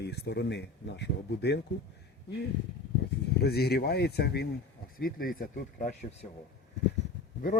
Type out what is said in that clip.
Сторони нашого будинку, і розігрівається він, освітлюється тут краще всього.